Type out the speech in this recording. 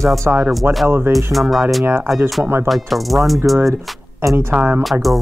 Outside or what elevation I'm riding at. I just want my bike to run good anytime I go.